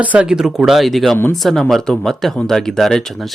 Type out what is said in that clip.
ಆಗಿದ್ರು ಕೂಡ ಇದೀಗ ಮುನ್ಸನ್ನ ಮರೆತು ಮತ್ತೆ ಒಂದಾಗಿದ್ದಾರೆ ಚಂದನ್.